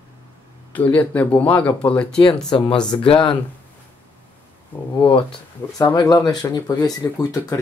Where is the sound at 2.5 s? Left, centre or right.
Centre.